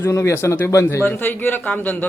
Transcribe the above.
જૂનું વ્યસન હતું એ બંધ થઈ ગયું. બંધ થઈ ગયું ને કામ ધંધો.